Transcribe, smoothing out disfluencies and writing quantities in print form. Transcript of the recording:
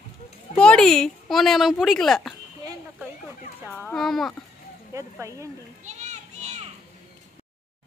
போடி, உன்னை எனக்கு பிடிக்கல. ஏன் கை கொட்டிச்சா? ஆமா. ஏது பையன்டி.